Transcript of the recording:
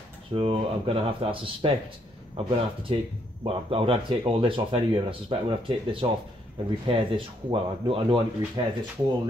So I'm going to have to, I suspect, I'm going to have to take, well, I would have to take all this off anyway, but I suspect I'm going to have to take this off and repair this. Well, I know I need to repair this whole.